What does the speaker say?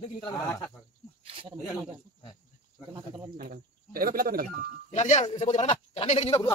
ଏବେ ପିଲା ତ ନିକାଲ। ପିଲା ଦିଆ, ସେ ବୋଧେ ବାରମ୍ବାର। ଆମେ।